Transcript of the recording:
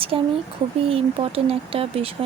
আজকে আমি খুবই ইম্পর্টেন্ট একটা বিষয়।